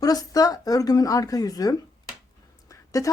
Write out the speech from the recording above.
Burası da örgümün arka yüzü. Detay.